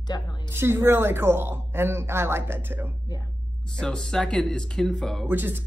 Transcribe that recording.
Definitely. She's really cool, and I like that too. Yeah. So second is Kinfo. Which is